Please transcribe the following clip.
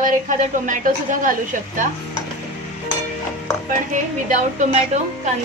एखादा टोमॅटो सुद्धा घालू शकता, पण हे विदाऊट टोमॅटो कांदे.